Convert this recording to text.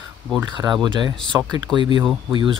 Bolt ख़राब हो जाए, सॉकेट कोई भी हो वो यूज़।